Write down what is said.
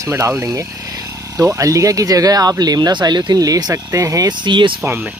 इसमें डाल देंगे। तो अल्लिका की जगह आप लेमडा साइलोथिन ले सकते हैं CS form में।